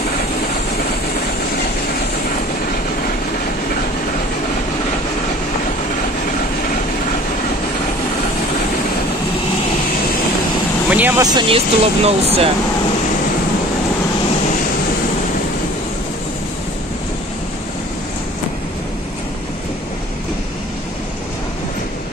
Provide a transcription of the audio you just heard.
Мне машинист улыбнулся.